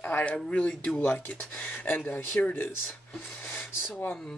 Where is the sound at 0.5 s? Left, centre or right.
Left.